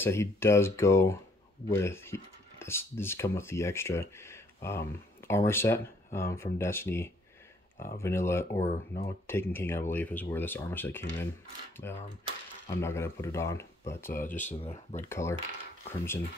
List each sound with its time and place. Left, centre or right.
0.0 s speech: centre
8.6 s speech: left
9.3 s speech: centre
14.1 s speech: left
15.0 s speech: centre